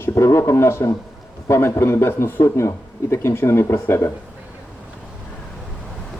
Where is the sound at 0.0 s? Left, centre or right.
Left.